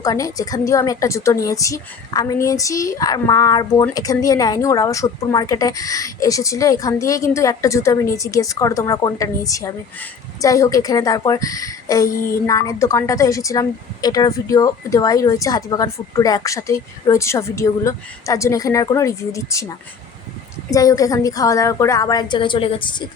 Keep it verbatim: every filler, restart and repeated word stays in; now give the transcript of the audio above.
দোকানে, যেখান দিয়েও আমি একটা জুতো নিয়েছি। আমি নিয়েছি আর মা আর বোন এখান দিয়ে নেয়নি, ওরা আবার সোদপুর মার্কেটে এসেছিলো, এখান দিয়েই কিন্তু একটা জুতো আমি নিয়েছি। গেস করো তোমরা কোনটা নিয়েছি আমি। যাই হোক, এখানে তারপর এই নানের দোকানটাতে এসেছিলাম, এটারও ভিডিও দেওয়াই রয়েছে, হাতিবাগান ফুড ট্যুরে একসাথেই রয়েছে সব ভিডিওগুলো, তার জন্য এখানে আর কোনো রিভিউ দিচ্ছি না। যাই হোক, এখান দিয়ে খাওয়া দাওয়া করে আবার এক জায়গায় চলে গেছি।